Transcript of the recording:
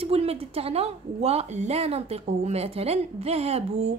نكتبوا المد تاعنا ولا ننطقه، مثلا ذهبوا.